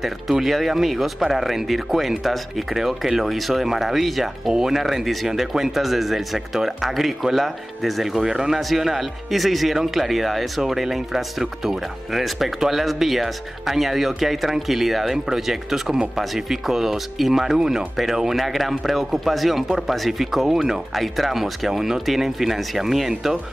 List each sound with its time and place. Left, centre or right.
0.0 s speech: centre
8.2 s speech: centre